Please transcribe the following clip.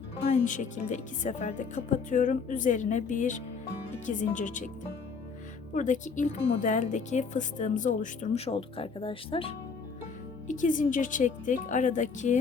Aynı şekilde iki seferde kapatıyorum. Üzerine 1 2 zincir çektim. Buradaki ilk modeldeki fıstığımızı oluşturmuş olduk arkadaşlar. 2 zincir çektik. Aradaki